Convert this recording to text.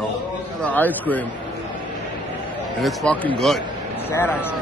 Got our ice cream, and it's fucking good. Sad ice cream.